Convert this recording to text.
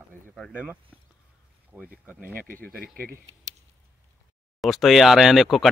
करने में कोई दिक्कत नहीं है किसी तरीके की। दोस्तों ये आ रहे हैं देखो।